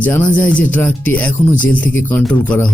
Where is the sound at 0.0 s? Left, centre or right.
Centre.